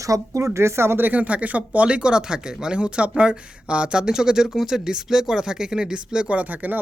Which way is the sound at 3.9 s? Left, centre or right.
Right.